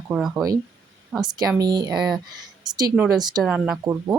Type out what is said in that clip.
করা হয়। আজকে আমি স্টিক নুডলসটা রান্না করব।